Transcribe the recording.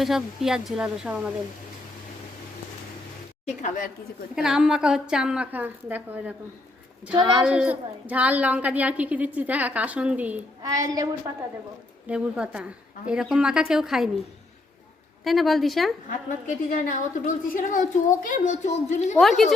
সব পেঁয়াজ ঝুলানো সব আমাদের। খাবে আর কিছু করতে। এখানে আম মাখা হচ্ছে, আম মাখা। দেখো, এই দেখো, ঝাল ঝাল লঙ্কা দিয়ে আর কি কি দিচ্ছিস দেখা, কাসন্দি আর লেবুর পাতা দেবো। লেবুর পাতা। এরকম মাখা কেউ খায়নি, তাই না বল দিশা? হাত মাত কেটে যায় না, ও তো ডলছি সেরকম, ও চোখে চোখ জ্বলে। ওর কিছু।